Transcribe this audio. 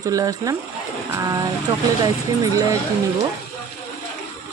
চলে আসলাম। আর chocolate ice cream এগুলো আর কি নিব।